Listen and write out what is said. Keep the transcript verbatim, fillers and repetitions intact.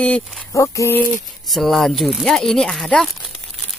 Oke, selanjutnya ini ada.